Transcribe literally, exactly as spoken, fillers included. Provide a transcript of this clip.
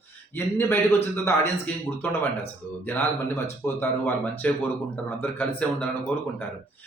ఇవన్నీ బయటకు వచ్చిన తర్వాత ఆడియన్స్కి ఏం గుర్తుండవండి అసలు. జనాలు మళ్ళీ మర్చిపోతారు, వాళ్ళు మంచిగా కోరుకుంటారు, అందరూ కలిసే ఉండాలని కోరుకుంటారు.